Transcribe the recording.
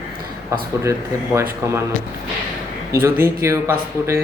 পাসপোর্টের বয়স কমানো। যদি কেউ পাসপোর্টে।